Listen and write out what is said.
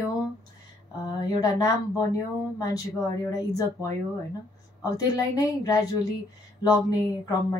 एउटा नाम बन्यो, मान्छेको अगाडि एउटा इज्जत भयो, होइन? अब त्यसलाई नै ग्रेजुअली लग्ने क्रममा।